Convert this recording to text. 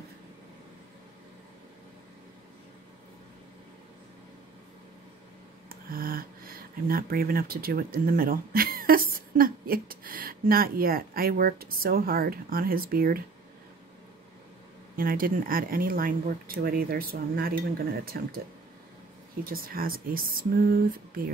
I'm not brave enough to do it in the middle. Not yet. Not yet. I worked so hard on his beard. And I didn't add any line work to it either, so I'm not even going to attempt it. He just has a smooth beard.